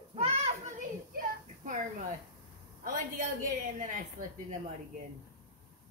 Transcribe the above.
Bye, Felicia. Karma. I went to go get it and then I slipped in the mud again.